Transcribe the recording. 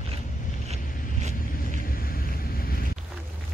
(no speech)